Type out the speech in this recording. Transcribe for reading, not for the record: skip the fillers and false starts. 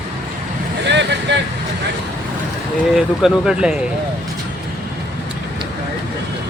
हे दुकान उघडलंय.